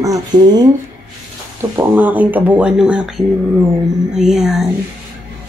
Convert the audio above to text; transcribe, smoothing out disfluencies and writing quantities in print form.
Ito po ang aking kabuuan ng aking room. Ayan.